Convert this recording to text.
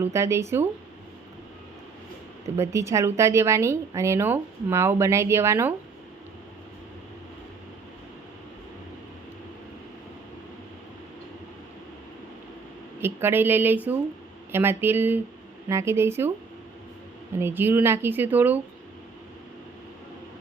ઉતારી દઈશું. તો બધી છાલ ઉતારી દેવાની અને એનો માવો બનાવી દેવાનો. એક કઢાઈ લઈ લઈશું, એમાં તેલ નાખી દઈશું અને જીરું નાખીશું થોડુંક.